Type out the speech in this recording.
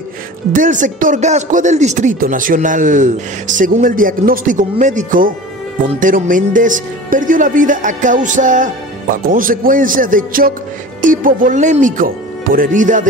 Del sector Gascue del Distrito Nacional. Según el diagnóstico médico, Montero Méndez perdió la vida a causa o a consecuencias de shock hipovolémico por herida de